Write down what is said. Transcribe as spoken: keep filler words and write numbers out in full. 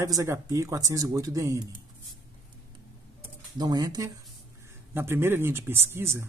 H P quatrocentos e oito D M. Dá um Enter. Na primeira linha de pesquisa,